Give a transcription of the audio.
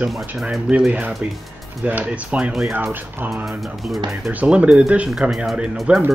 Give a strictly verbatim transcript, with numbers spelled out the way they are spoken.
So much, and I am really happy that it's finally out on a Blu-ray. There's a limited edition coming out in November.